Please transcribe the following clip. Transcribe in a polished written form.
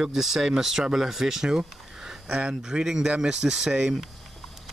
Look the same as Strabula Vishnu, and breeding them is the same.